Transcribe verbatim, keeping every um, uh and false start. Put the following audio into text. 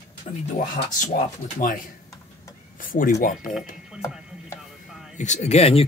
Let me do a hot swap with my forty watt bulb. Again, you